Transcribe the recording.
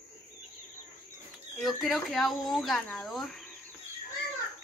Yo creo que ya hubo un ganador.